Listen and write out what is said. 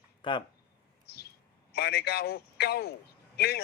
ครับ บาดนี้ก็เอา 9 1